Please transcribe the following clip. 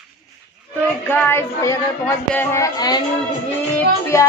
तो गाइस भैया घर पहुंच गए हैं एंड ये।